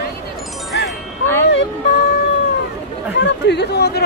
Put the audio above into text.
아, 예뻐. 사람 되게 좋아하더라.